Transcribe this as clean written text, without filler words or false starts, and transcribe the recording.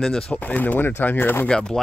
And then this whole, in the wintertime here, everyone got black.